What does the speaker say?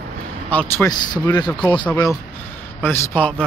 I'll twist about it, of course I will, but this is part of the